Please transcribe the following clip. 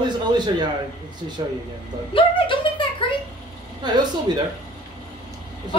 At least show you how. Show you again, but No, no, no, don't leave that crate. No, it'll still be there.